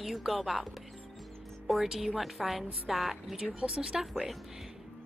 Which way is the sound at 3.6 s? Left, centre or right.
Centre.